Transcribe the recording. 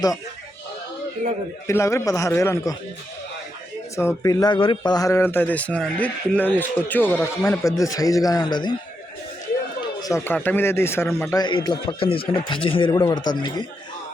పిల్లగొరి 16,000 అనుకో. సో పిల్లగొరి 16,000తో అయితే ఇస్తున్నారండి. పిల్లలు తీసుకోవచ్చు, ఒక రకమైన పెద్ద సైజుగానే ఉంటుంది. సో కట్ట మీద అయితే ఇస్తారనమాట. ఇట్లా పక్కన తీసుకుంటే 18,000 కూడా పడుతుంది మీకు.